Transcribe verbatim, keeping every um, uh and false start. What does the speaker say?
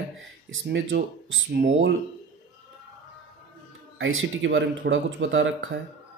इसमें जो small ICT के बारे में थोड़ा कुछ बता रखा है।